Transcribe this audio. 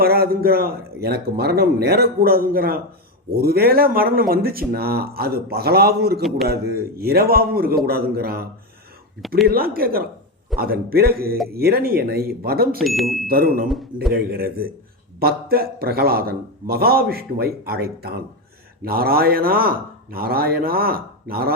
வராதுங்கிறான், எனக்கு மரணம் நேரக்கூடாதுங்கிறான். ஒருவேளை மரணம் வந்துச்சுன்னா அது பகலாகவும் இருக்கக்கூடாது, இரவாகவும் இருக்கக்கூடாதுங்கிறான். இப்படியெல்லாம் கேட்குறான். அதன் பிறகு இரணியனை வதம் செய்யும் தருணம் நிகழ்கிறது. பக்த பிரகலாதன் மகாவிஷ்ணுவை அழைத்தான். நாராயணா நாராயணா.